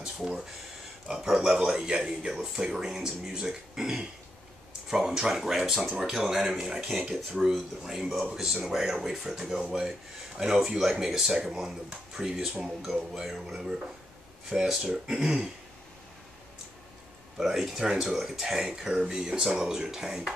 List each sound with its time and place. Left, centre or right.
0.0 s a sound: centre
1.4 s speech: centre
17.4 s speech: centre